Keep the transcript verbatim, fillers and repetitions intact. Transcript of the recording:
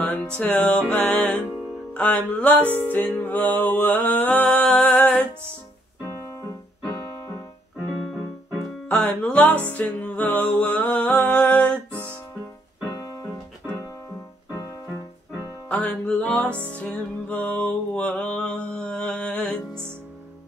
Until then, I'm lost in the woods. I'm lost in the woods. I'm lost in the woods.